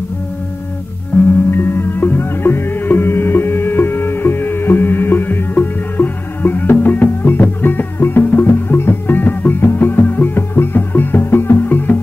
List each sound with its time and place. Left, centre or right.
1.1 s music: left
1.5 s music: left